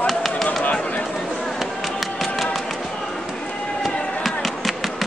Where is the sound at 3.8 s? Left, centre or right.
Centre.